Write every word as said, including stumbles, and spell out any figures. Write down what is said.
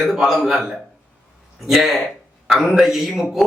பலம்லாம் இல்லை. ஏன்? அந்த எய்முக்கும்.